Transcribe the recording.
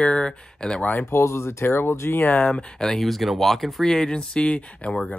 And that Ryan Poles was a terrible GM, and that he was going to walk in free agency, and we're going